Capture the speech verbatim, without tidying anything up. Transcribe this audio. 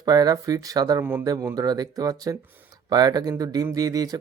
পায়রা ফিট সাদার মধ্যে বন্ধুরা দেখতে পাচ্ছেন। পায়রাটা কিন্তু ডিম দিয়ে দিয়েছে।